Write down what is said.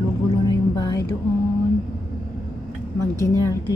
Gulo-gulo na yung bahay doon. Mag-general.